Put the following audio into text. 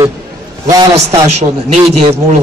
Választáson 4 év múlva.